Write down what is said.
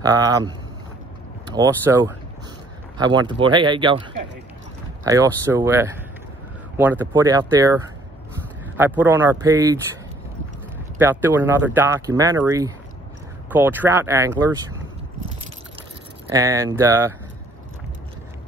Also, I wanted to put, hey, how you going? I also wanted to put out there, I put on our page about doing another documentary called Trout Anglers. And